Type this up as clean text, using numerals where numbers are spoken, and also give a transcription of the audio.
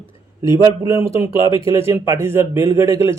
লিভারপুলের মতন ক্লাবে খেলেছেন, পার্টিজান বেলগ্রেডে খেলেছেন।